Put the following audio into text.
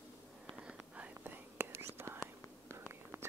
I think it's time for you to.